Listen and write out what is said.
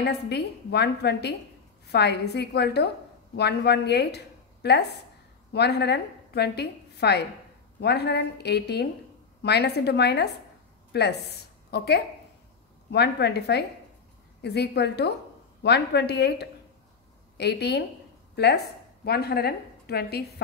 Minus B 125 is equal to 118 plus 125. 118 minus into minus plus, okay, 125 is equal to 128 18 plus 125.